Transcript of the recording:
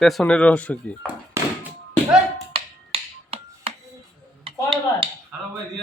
পেছনের রহস্য কি? কয়বার?